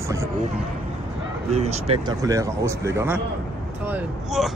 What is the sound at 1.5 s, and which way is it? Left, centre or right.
Speech, right.